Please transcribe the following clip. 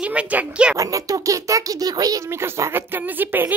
मैं जग गया, वरना तू कहता कि देखो ये आदमी का स्वागत करने से पहले।